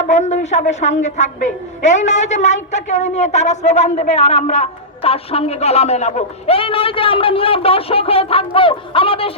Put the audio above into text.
বন্ধু হিসাবে সঙ্গে থাকবে। এই নয় যে মাইকটা কেড়ে নিয়ে তারা স্লোগান দেবে আর আমরা তার সঙ্গে গলা মেলাবো। এই নয় যে আমরা নীরব দর্শক হয়ে থাকবো। আমাদের।